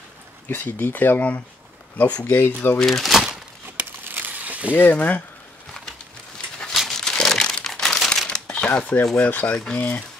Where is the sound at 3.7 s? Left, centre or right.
Right.